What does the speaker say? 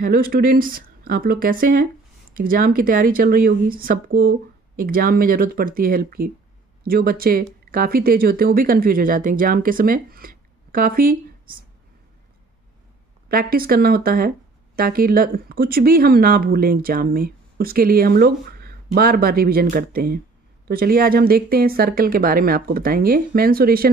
Hello students, आप लोग कैसे हैं? एग्ज़ाम की तैयारी चल रही होगी, सबको एग्ज़ाम में ज़रूरत पड़ती है हेल्प की। जो बच्चे काफ़ी तेज़ होते हैं वो भी कंफ्यूज हो जाते हैं एग्ज़ाम के समय। काफ़ी प्रैक्टिस करना होता है ताकि कुछ भी हम ना भूलें एग्ज़ाम में, उसके लिए हम लोग बार बार रिवीजन करते हैं। तो चलिए आज हम देखते हैं सर्कल के बारे में, आपको बताएंगे मेंसुरेशन।